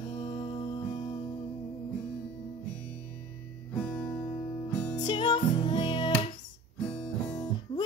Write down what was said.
Two failures.